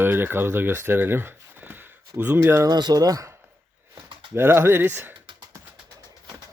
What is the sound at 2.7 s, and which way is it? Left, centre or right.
Speech, right.